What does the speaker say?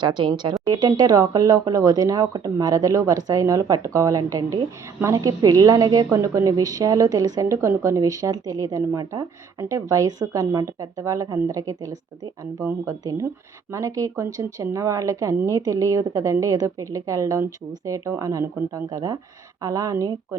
చేయించారు. ఏంటంటే రోకల్లో ఒకళ్ళు వదిన, ఒకటి మరదలు, వరుస అయిన వాళ్ళు పట్టుకోవాలంటండి. మనకి పెళ్ళి అనగా కొన్ని కొన్ని విషయాలు తెలుసండి, కొన్ని కొన్ని విషయాలు తెలియదు అనమాట. అంటే వయసుకు అనమాట, పెద్దవాళ్ళకి అందరికీ తెలుస్తుంది అనుభవం కొద్దీను. మనకి కొంచెం చిన్న వాళ్ళకి అన్నీ తెలియదు కదండి. ఏదో పెళ్ళికి వెళ్ళడం చూసేయటం అని అనుకుంటాం కదా. అలా అని.